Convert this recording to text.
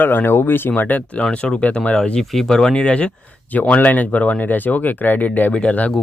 અને ઓબીસી માટે 300 રૂપિયા તમારે અરજી ફી ભરવાની રહેશે, જે ઓનલાઈન જ ભરવાની રહેશે. Okay, credit, debit અથવા.